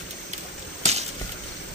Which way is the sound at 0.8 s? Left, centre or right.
Right.